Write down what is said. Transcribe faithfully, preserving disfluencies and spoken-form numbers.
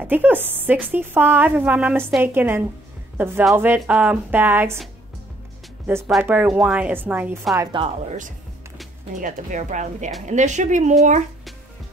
I think it was sixty-five dollars if I'm not mistaken. And the velvet um, bags, this blackberry wine is ninety-five dollars. And you got the Vera Bradley there. And there should be more.